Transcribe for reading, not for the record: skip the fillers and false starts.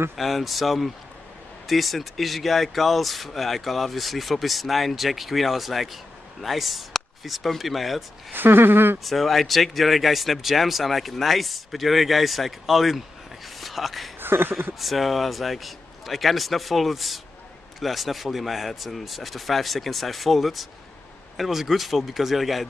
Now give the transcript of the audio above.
And some decent-ish guy calls. I call obviously, flop is 9, jack, queen. I was like, nice. Fist pump in my head. So I checked, the other guy snap jams. I'm like, nice. But the other guy's like, all in. Like, fuck. So I was like, I kind of snap folded. Yeah, snap folded in my head. And after 5 seconds I folded. And it was a good fold because the other guy